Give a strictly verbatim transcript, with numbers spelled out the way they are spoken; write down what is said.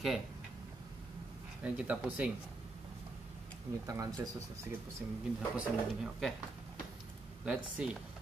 Oke. Dan kita pusing. Ini tangan saya susah sedikit pusing, mungkin saya pusing begini. Oke. Let's see.